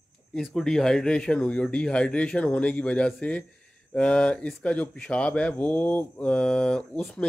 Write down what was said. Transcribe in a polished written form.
इसको डिहाइड्रेशन हुई और डिहाइड्रेशन होने की वजह से इसका जो पेशाब है वो उसमें।